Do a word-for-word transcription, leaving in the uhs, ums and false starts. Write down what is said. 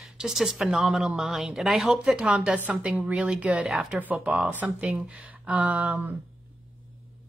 Just his phenomenal mind. And I hope that Tom does something really good after football, something um,